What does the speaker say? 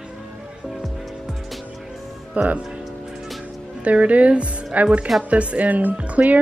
But there it is. I would cap this in clear.